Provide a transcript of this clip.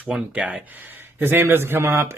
One guy. His name doesn't come up.